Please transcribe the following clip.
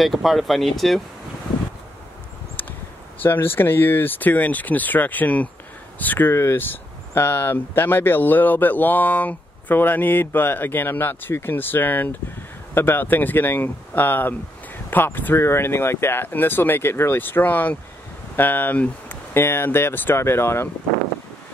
Take apart if I need to. So I'm just going to use 2-inch construction screws. That might be a little bit long for what I need, but again, I'm not too concerned about things getting popped through or anything like that. And this will make it really strong. And they have a star bit on them.